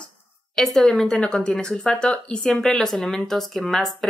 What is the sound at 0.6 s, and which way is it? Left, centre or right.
Speech, centre.